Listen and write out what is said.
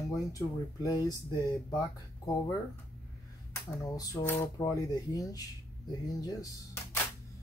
I'm going to replace the back cover and also probably the hinges.